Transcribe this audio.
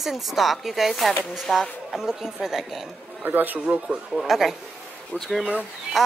In stock. You guys have it in stock. I'm looking for that game. I got you real quick. Hold on. Okay. Which game, ma'am?